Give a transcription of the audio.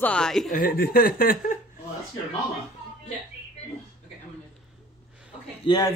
Oh, that scared Mama. Yeah. Okay, I'm gonna. Okay. Yeah.